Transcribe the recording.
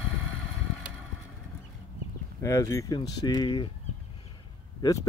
As you can see, it's